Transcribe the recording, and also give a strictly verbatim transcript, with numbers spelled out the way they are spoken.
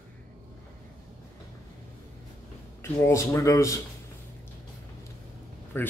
Two walls, windows.